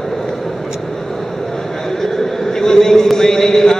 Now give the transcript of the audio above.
He will be explaining how.